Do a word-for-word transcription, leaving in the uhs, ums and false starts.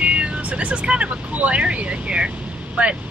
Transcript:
So this is kind of a cool area here, but.